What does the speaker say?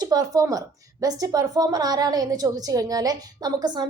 Best performer ആരാണ് എന്ന് ചോദിച്ചു കഴിഞ്ഞാൽ നമുക്ക്.